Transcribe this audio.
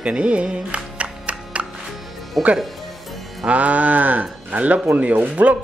நீ உட்காரு. நல்ல பொண்ணு, எவ்வளோ.